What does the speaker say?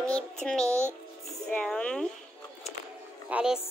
Need to make some, that is.